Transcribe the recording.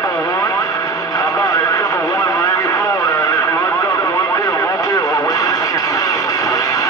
How about it? 111 Miami, Florida, and it's Mud Duck 1 pill, 1 pill. We're waiting.